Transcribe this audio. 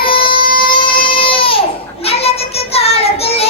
நல்லதுக்கு காலம் இல்லை.